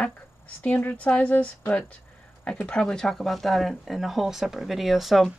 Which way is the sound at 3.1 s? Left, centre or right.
Centre.